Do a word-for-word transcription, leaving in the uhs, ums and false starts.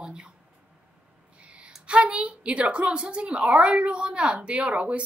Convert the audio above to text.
원형. 하니? 얘들아, 그럼 선생님 are로 하면 안 돼요? 라고 했을.